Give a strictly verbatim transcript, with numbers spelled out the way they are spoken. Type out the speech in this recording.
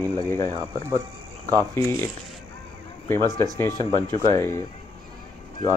लगेगा यहाँ पर, बट काफ़ी एक फेमस डेस्टिनेशन बन चुका है ये। जो।